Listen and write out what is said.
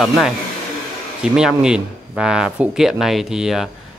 Tấm này 95.000 và phụ kiện này thì.